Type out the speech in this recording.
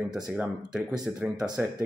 36 grammi, questo è 37.